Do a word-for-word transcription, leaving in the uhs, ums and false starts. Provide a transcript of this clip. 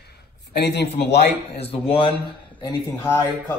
Anything from light is the one, anything high, cut.